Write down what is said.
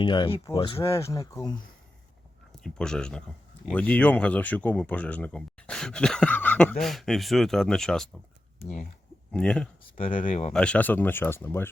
Міняємо. І Вася. Пожежником. І пожежником. Водієм, газовщиком і пожежником. Де? І все це одночасно. Ні, Ні? з переривом. А зараз одночасно, бачиш?